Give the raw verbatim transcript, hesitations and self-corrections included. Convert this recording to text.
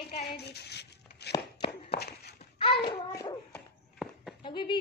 Kaya dito. Ano? Nagbibideo.